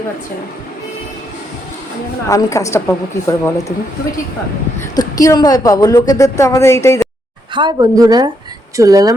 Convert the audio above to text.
পাচ্ছে না। আমি কাজটা পাবো কি করে বলো তুমি? তুমি ঠিক পাবে। তো কিরমভাবে পাবো? লোকেদের তো আমাদের এইটাই। হাই বন্ধুরা, চলে এলাম।